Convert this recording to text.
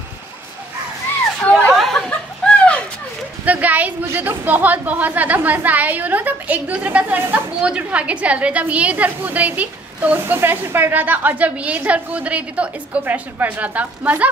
तो गाइज मुझे तो बहुत बहुत ज़्यादा मज़ा आया, जब एक दूसरे पर ऐसा लग रहा था बोझ उठा के चल रहे, जब ये इधर कूद रही थी तो उसको प्रेशर पड़ रहा था और जब ये इधर कूद रही थी तो इसको प्रेशर पड़ रहा था। मज़ा।